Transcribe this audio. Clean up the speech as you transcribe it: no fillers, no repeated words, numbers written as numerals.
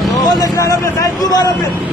والله قلبنا سعيد دوب.